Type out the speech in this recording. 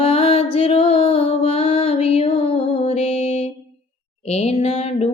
બાજરો વાવ્યો રે, એના.